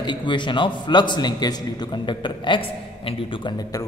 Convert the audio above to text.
Equation of flux linkage due to conductor X and due to conductor.